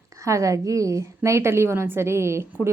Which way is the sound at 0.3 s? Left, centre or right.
Right.